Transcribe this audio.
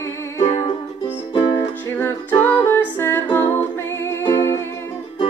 She looked over, said, "Hold me."